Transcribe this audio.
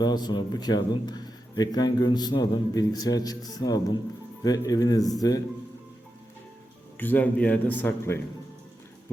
Daha sonra bu kağıdın ekran görüntüsünü alın, bilgisayar çıktısını alın ve evinizde güzel bir yerde saklayın.